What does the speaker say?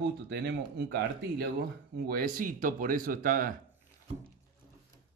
Justo tenemos un cartílago, un huesito, por eso está.